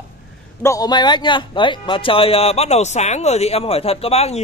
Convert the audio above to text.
Độ Maybach nhá. Đấy, mà trời bắt đầu sáng rồi thì em hỏi thật các bác nhìn.